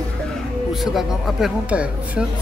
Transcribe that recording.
O cidadão, a pergunta é,